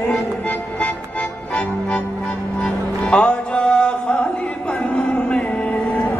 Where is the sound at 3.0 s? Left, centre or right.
Centre.